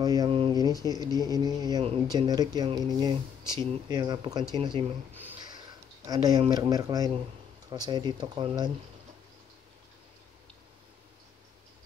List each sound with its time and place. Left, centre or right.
0.0 s a sound: centre
0.8 s speech: centre
6.0 s speech: centre